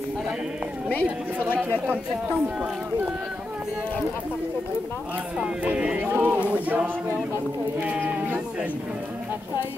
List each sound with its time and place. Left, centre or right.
1.0 s speech: right
5.4 s speech: centre